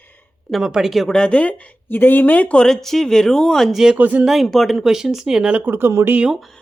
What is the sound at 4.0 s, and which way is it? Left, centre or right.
Speech, right.